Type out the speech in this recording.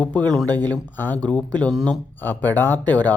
ഗ്രൂപ്പുകളുണ്ടെങ്കിലും ആ ഗ്രൂപ്പിലൊന്നും പെടാത്ത ഒരാൾ.